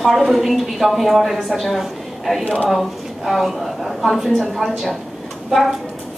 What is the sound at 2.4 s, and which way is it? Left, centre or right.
Speech, left.